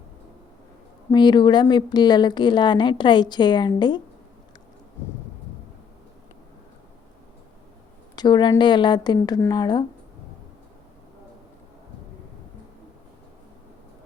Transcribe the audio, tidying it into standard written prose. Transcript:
మీరు కూడా మీ పిల్లలకి ఇలానే ట్రై చేయండి. చూడండి ఎలా తింటున్నాడో.